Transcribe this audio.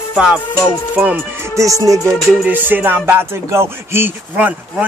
5, 4, thumb. This nigga do this shit, I'm about to go. He run.